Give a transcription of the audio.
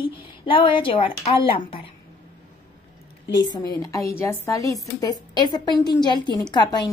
La voy a llevar a lámpara. Listo, miren, ahí ya está listo. Entonces, ese painting gel tiene capa de